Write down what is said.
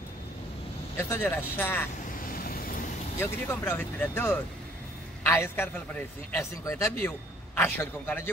Eu sou de Araxá e eu queria comprar o respirador. Aí os caras falaram pra ele assim, é 50 mil. Achou ele com cara de